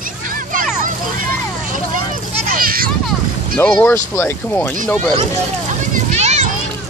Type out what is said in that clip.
No horseplay. Come on, you know better.